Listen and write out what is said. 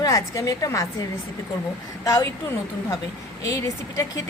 আজকে আমি একটা মাছের রেসিপি করব, তাও একটু নতুনভাবে। এই রেসিপিটা খেতে